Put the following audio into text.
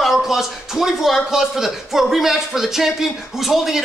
Hour clause, 24-hour clause for a rematch for the champion who's holding it.